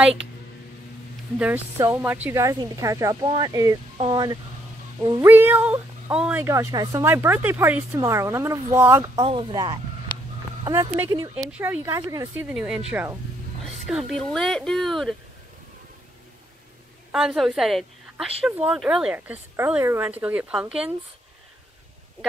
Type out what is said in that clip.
Like, there's so much you guys need to catch up on. It is unreal. Oh my gosh, guys. So my birthday party's tomorrow, and I'm gonna vlog all of that. I'm gonna have to make a new intro. You guys are gonna see the new intro. Oh, this is gonna be lit, dude. I'm so excited. I should have vlogged earlier, because earlier we went to go get pumpkins.